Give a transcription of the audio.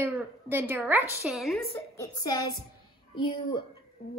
The directions, it says you